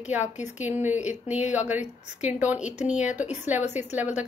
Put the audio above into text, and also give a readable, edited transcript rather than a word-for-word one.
कि आपकी स्किन इतनी, अगर स्किन टोन इतनी है तो इस लेवल से इस लेवल तक।